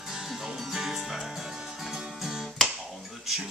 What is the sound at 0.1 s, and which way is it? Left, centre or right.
Music, centre.